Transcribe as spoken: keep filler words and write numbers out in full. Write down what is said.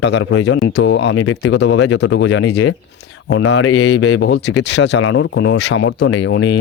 টাকার প্রয়োজন। কিন্তু আমি ব্যক্তিগতভাবে যতটুকু জানি যে ওনার এই ব্যয়বহুল চিকিৎসা চালানোর কোনো সামর্থ্য নেই। উনি।